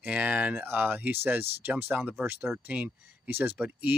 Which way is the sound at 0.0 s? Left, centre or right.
Right.